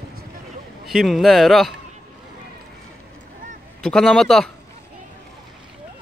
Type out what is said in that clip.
힘내라. 두 칸 남았다.